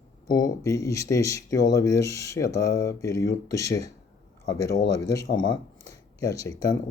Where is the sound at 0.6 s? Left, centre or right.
Centre.